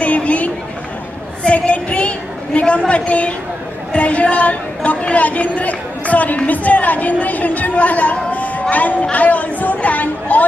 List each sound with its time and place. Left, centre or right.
0.0 s chatter: left
1.5 s a sound: left
2.9 s a man's voice: left